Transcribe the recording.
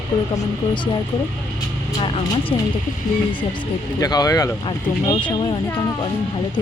করো, কমেন্ট করো, শেয়ার করো, আর আমার চ্যানেলটাকে প্লিজ সাবস্ক্রাইব করো। খাওয়া হয়ে গেল। আর তোমরাও সবাই অনেক অনেক অনেক ভালো থেকো।